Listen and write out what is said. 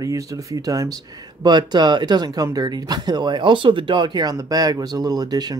Used it a few times, but it doesn't come dirty, by the way. Also, the dog hair on the bag was a little addition.